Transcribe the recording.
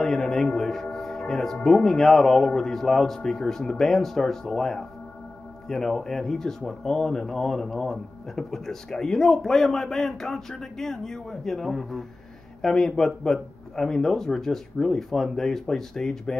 And English, and it's booming out all over these loudspeakers, and the band starts to laugh, you know, and he just went on and on and on with this guy. You know, playing my band concert again, you know. Mm-hmm. I mean, but I mean, those were just really fun days. Played stage band.